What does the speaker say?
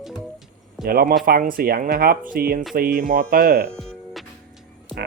เดี๋ยวเรามาฟังเสียงนะครับ CNC มอเตอร์